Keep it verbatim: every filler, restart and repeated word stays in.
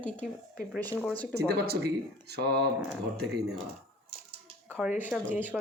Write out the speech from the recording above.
কী কী preparation করেছো একটু চিনতে পারছো কি? সব ঘর থেকেই নেওয়া। ঘরের সব জিনিসপত্র।